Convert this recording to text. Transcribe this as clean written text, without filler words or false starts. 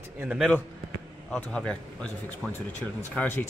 In the middle. Also have your ISOFIX points for the children's car seats.